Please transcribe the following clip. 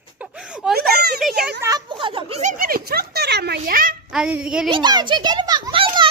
Onlar de geldi bu kadar. Bizimkini çok dar ama ya. Hadi gelin. Bir daha çekelim bak vallahi.